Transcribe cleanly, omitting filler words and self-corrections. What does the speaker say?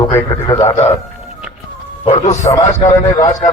लोक इकडे तिकडे जातात, परंतु समाजकारण आणि राजकारण.